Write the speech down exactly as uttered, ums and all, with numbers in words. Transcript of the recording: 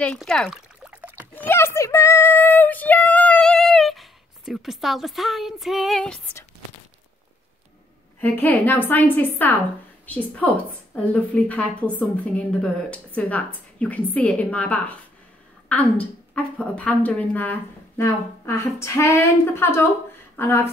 Go. Yes, it moves! Yay! Super Sal the scientist. Okay, now Scientist Sal, she's put a lovely purple something in the boat so that you can see it in my bath. And I've put a panda in there. Now, I have turned the paddle and I've